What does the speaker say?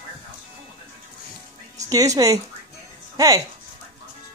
Excuse me. Hey.